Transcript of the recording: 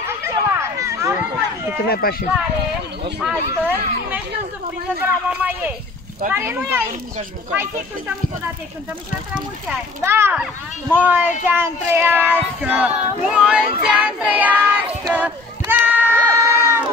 Ceva. Câte mai pași? Care astăzi primește o surpriză de la mama ei, care nu e aici. Hai să-i cântăm încă o dată, îi cântăm încă o dată la mulți ani. Da! Mulți ani trăiască! Mulți ani trăiască! La